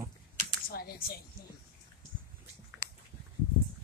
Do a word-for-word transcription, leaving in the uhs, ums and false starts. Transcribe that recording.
That's why I didn't say anything.